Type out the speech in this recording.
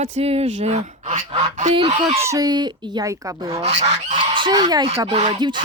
Że tylko trzy jajka było. Trzy jajka było, dziewczyny.